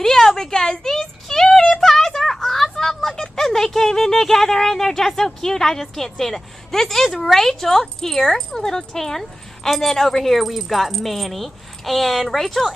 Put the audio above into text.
Video because these cutie pies are awesome. Look at them. They came in together and they're just so cute. I just can't stand it. This is Rachel here, a little tan. And then over here we've got Manny. And Rachel